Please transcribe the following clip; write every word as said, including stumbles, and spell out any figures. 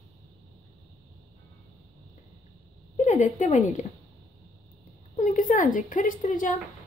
Bir adet de vanilya. Bunu güzelce karıştıracağım.